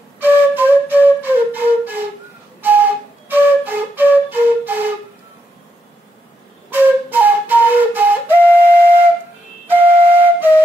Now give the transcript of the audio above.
(no speech)